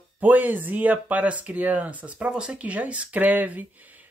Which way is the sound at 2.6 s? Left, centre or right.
Right.